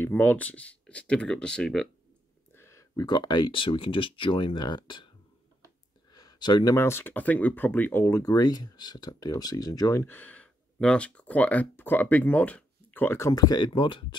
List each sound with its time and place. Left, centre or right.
0.0 s speech: centre
6.1 s speech: centre